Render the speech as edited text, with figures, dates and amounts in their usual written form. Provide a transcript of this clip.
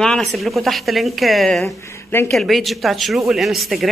أنا هسيب لكم تحت link ال page بتاعت شروق والانستجرام.